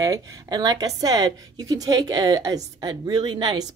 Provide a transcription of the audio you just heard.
And like I said, you can take a really nice